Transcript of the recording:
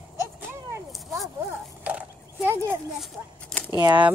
It's getting ready to blow up. Should I do it this way? Yeah.